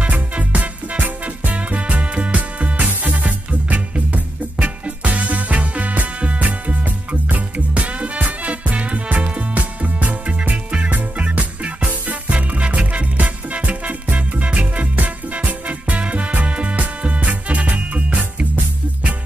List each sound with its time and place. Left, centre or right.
0.0 s music: right